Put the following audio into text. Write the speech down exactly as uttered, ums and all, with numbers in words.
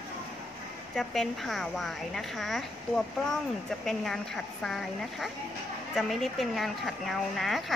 จะเป็นผ่าหวายนะคะ ตัวปล้องจะเป็นงานขัดทรายนะคะ จะไม่ได้เป็นงานขัดเงานะ